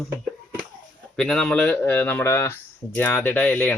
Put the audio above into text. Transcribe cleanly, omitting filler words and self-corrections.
പിന്നെ നമ്മൾ നമ്മുടെ ജാതിയുടെ ഇലയാണ്.